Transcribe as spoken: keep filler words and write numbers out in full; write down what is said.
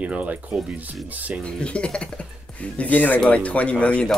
You know, like Kobe's insanely. Yeah. He's getting like what, like twenty million.